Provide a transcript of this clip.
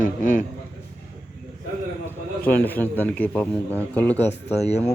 చూడండి ఫ్రెండ్స్, దానికి పాపం కళ్ళు కాస్త ఏమో.